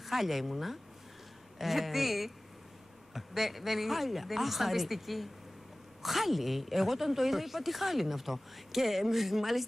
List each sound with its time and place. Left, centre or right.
0.0 s speech: centre